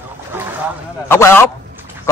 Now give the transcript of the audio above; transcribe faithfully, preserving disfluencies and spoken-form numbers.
Út ơi Út.